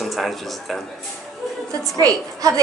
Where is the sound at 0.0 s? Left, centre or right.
Centre.